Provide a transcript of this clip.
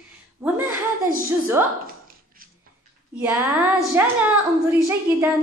وما هذا الجزء؟ يا جنى انظري جيدا.